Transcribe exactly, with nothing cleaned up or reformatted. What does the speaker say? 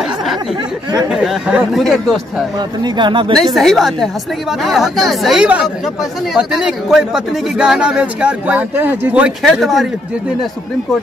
हमारा खुद एक दोस्त है। पत्नी गहना नहीं, सही बात है, हंसने की बात नहीं है, सही बात है। पत्नी कोई पत्नी की गहना बेचकर कोई हैं, कोई खेत बाड़ी। जिस दिन सुप्रीम कोर्ट।